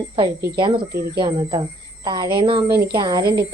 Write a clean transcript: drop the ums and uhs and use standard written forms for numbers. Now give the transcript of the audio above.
പഴുപ്പിക്കാൻ നിർത്തിയിരിക്കുകയാണ് കേട്ടോ. താഴേന്നാകുമ്പോൾ എനിക്ക് ആരും.